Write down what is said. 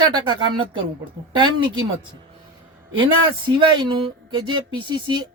ટકા કામ નથી કરવું પડતું, ટાઈમની કિંમત છે. એના સિવાયનું કે જે પીસીસી.